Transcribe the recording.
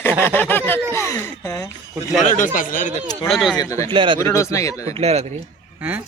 कुठल्या थोडा डोस पाजला रे, थोडा डोस घेतला त्याने. कुठल्या रात्री? पूर्ण डोस नाही घेतला त्याने. कुठल्या रात्री? हा?